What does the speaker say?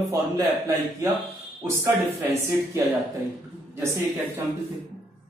Formula apply किया उसका differentiate किया जाता है। जैसे एक एग्जांपल देखो।